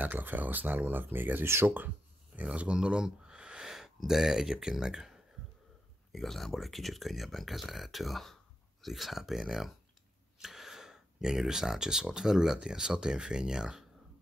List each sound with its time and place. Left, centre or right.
0.0 s speech: right
1.4 s speech: right
2.5 s speech: right
3.6 s a sound: centre
4.1 s speech: centre
6.1 s speech: centre